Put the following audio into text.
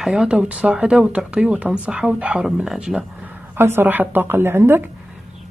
حياته وتساعده وتعطيه وتنصحه وتحارب من أجله. هاي صراحة الطاقة اللي عندك.